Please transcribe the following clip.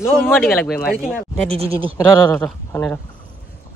চুম্মা দিবা লাগব মই আজি। দে, দি দি দি দি, ৰ ৰ ৰ ৰ, ৰ।